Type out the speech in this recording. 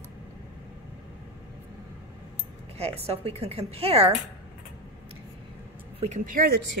Okay, so if we compare the two,